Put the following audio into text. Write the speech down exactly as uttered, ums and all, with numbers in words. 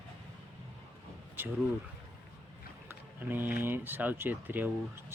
જરૂર અને સાવચેત રહેવું.